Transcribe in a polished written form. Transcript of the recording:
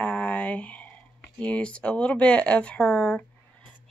I used a little bit of her.